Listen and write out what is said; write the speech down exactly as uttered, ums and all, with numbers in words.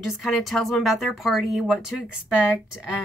Just kind of tells them about their party, what to expect.